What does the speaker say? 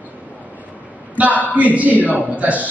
那预计呢，我们在